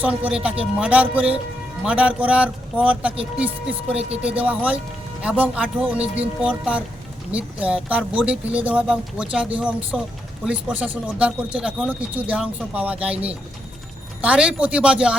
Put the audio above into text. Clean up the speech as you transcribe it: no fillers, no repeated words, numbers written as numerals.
করে তাকে মার্ডার করার পর তাকে পিস পিস করে কেটে দেওয়া হয় এবং 18-19 দিন পর তার বডি ফেলে দেওয়া এবং পচা দেহ অংশ পুলিশ প্রশাসন উদ্ধার করছে। এখনও কিছু দেহ অংশ পাওয়া যায়নি। তারই প্রতিবাদে।